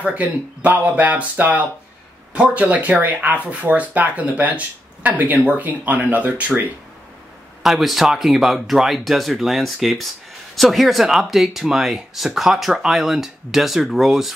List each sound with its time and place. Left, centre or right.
0.0 s speech: right
7.6 s speech: centre